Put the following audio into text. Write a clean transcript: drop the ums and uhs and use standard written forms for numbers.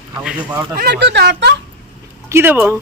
কি দেবো?